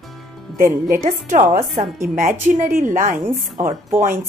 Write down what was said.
Then let us draw some imaginary lines or points.